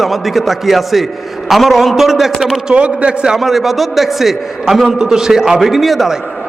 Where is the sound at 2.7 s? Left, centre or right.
Right.